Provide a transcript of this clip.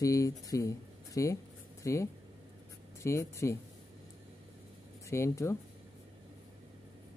3 3 3 3 3 3 3 into.